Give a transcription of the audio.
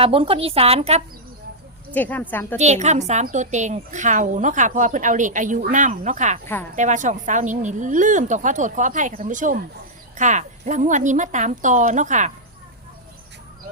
บนคนอีสานกับ เจ๊ข้ามสามตัว เจข้ามสามตัวเต็งเข่าเนาะค่ะเพราะว่าเพิ่นเอาเลขอายุนำเนาะค่ะ ค่ะ แต่ว่าช่องสาวนิ้งนี่ลืมต้องขอโทษขออภัยค่ะท่านผู้ชมค่ะหลังงวดนี้มาตามต่อเนาะค่ะ